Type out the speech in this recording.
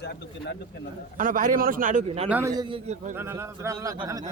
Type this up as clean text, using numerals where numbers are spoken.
আমরা বাইরের মানুষ না ঢুকি, না ঢুকি।